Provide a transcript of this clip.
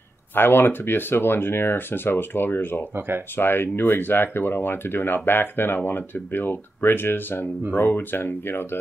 I wanted to be a civil engineer since I was 12 years old. Okay. So I knew exactly what I wanted to do. Now, back then, I wanted to build bridges and roads and, you know,